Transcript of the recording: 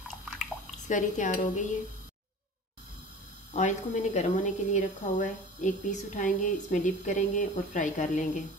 Slurry तैयार हो गई है। ऑयल को मैंने गर्म होने के लिए रखा हुआ है। एक पीस उठाएंगे, इसमें डिप करेंगे और फ्राई कर लेंगे।